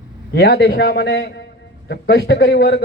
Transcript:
या देशामध्ये जो कष्टकरी वर्ग.